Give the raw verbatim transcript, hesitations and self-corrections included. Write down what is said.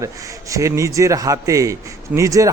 সে নিজের হাতে নিজের।